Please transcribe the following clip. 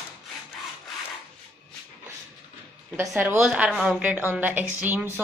The servos are mounted on the extremes.